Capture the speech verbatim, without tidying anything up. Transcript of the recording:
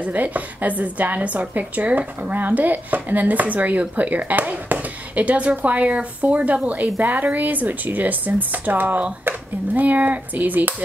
Of it has this dinosaur picture around it, and then this is where you would put your egg. It does require four double A batteries, which you just install in there. It's easy to